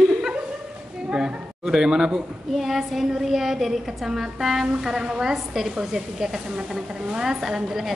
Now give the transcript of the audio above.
Oke. Bu, dari mana, Bu? Ya, saya Nuria dari Kecamatan Karanglewas, dari Pokja 3 Kecamatan Karanglewas. Alhamdulillah.